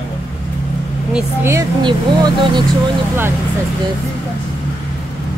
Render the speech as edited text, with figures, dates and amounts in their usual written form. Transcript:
Ни свет, ни воду, ничего не платится здесь.